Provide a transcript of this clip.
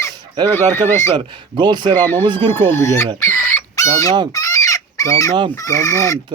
Evet arkadaşlar, Gold Seramamız gurk oldu gene. Tamam. Tamam, tamam.